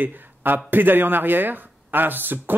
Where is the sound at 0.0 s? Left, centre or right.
Right.